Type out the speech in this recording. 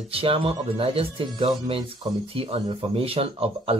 Chairman of the Niger State Government's Committee on Reformation of